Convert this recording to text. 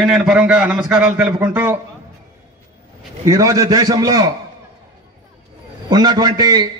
union పరంగా నమస్కారాలు తెలుపుకుంటూ, ఈరోజు దేశంలో ఉన్నటువంటి